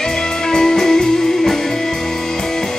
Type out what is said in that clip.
(no speech)